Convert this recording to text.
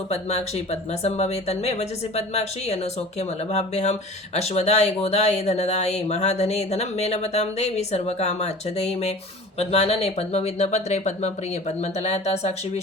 पद्माक्षी पद्मसंभवे तन्मे वचसि पद्माक्षी अनसौख्यमलभाभ्यहम्. अश्वदाय गोदाये धनदाये महाधने धनं मे लभतां देवी सर्वकामाच्छ देहि मे. पद्मानने पद्मविघ्नपत्रे पद्मप्रिये पद्मतलायता साक्षी.